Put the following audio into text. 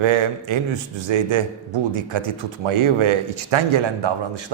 Ve en üst düzeyde bu dikkati tutmayı ve içten gelen davranışlar.